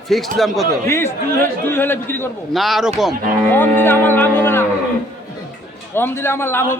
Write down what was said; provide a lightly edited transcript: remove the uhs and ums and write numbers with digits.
Fixed দাম কত? ফিস 2 হলে বিক্রি করবো। না, আরো কম। কম দিলে আমার লাভ হবে না, কম দিলে আমার লাভ হবে।